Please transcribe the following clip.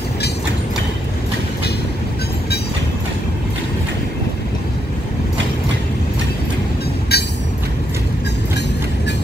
(no speech)